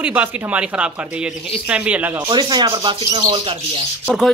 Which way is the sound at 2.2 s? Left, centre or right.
Right.